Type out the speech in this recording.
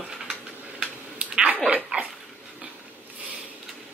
Yeah.